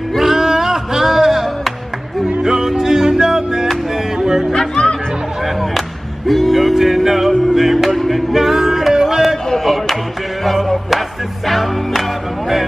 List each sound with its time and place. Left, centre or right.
0.2 s music: centre
4.5 s music: left
5.6 s music: centre
10.4 s music: centre